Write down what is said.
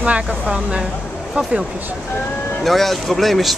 Maken van filmpjes. Nou ja, het probleem is.